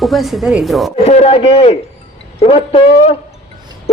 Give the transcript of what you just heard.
ಉಪಸ್ಥಿತರಿದ್ದರು. ಸದಸ್ಯರಾಗಿ ಇವತ್ತು.